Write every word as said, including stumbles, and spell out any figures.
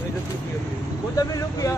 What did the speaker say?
Both of you look here.